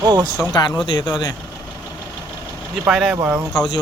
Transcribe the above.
โอ้ สงกรานต์บ่ติตัวนี้ นี่ไปได้บ่ เขาสิ